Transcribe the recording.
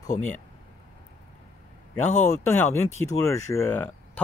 破灭。然后邓小平提出的是。